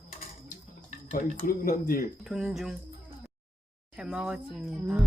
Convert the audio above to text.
아니 그러긴 한데. 존중. 잘 먹었습니다.